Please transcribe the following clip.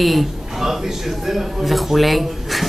וכולי.